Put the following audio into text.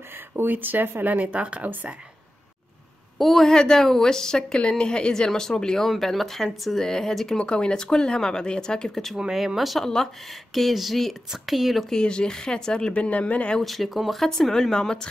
ويتشاف على نطاق أوسع. وهذا هو الشكل النهائي ديال المشروب اليوم بعد ما طحنت هذيك المكونات كلها مع بعضياتها. كيف كتشوفوا معايا ما شاء الله كيجي ثقيل وكيجي خاثر، البنه ما نعاودش لكم، واخا تسمعوا الماء ما.